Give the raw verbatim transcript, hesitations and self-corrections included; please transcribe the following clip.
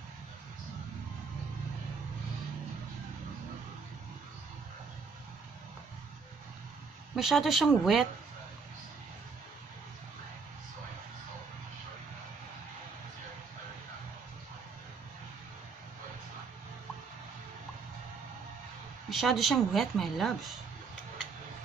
Masyado siyang wet. Masyado siyang wet, my loves.